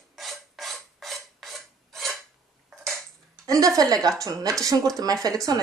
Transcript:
እንደፈለጋችሁ ነው። ነጭ ሽንኩርት የማይፈልግ ሰው።